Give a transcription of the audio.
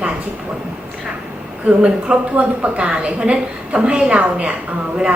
การคิดผล ค่ะ คือมันครบถ้วนทุกประการเลย เพราะฉะนั้นทำให้เราเนี่ยเวลา